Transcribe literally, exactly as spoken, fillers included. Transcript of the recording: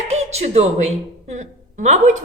Який чудовий! М, Мабуть,